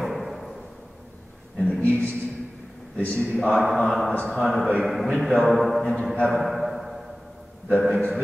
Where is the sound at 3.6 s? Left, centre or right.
Centre.